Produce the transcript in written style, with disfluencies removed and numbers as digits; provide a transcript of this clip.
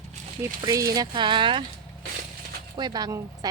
มีปลีนะคะ กล้วยบางสาย